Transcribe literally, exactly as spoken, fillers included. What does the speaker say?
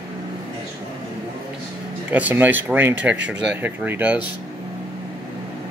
Got some nice grain textures that hickory does.